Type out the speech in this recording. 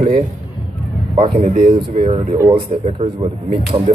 Play. Back in the days where the old stick lickers would meet from